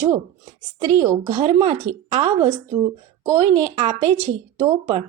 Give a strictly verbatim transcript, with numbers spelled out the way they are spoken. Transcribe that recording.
જો સ્ત્રીઓ ઘરમાંથી આ વસ્તુ કોઈને આપે છે તો પણ.